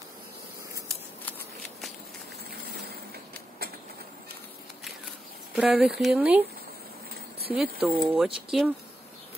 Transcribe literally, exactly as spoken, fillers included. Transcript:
Прорыхлены цветочки.